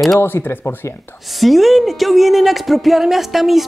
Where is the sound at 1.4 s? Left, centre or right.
Centre.